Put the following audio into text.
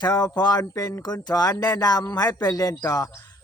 พรเป็นคนสอนแนะนำให้ไปเรียนต่อ